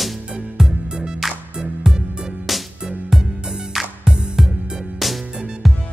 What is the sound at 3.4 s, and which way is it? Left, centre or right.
Music, right.